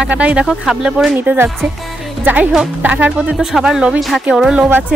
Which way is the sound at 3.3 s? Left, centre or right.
Centre.